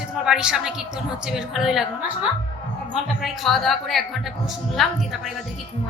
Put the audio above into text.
তোমার বাড়ির সামনে কীর্তন হচ্ছে, বেশ ভালোই লাগলো না শোনা? 1 ঘন্টা প্রায় খাওয়া দাওয়া করে 1 ঘন্টা পুরো শুনলাম, দিয়ে তারপরে এবার দেখি ঘুমা।